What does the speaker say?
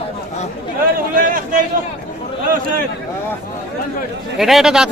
এটা দাঁত।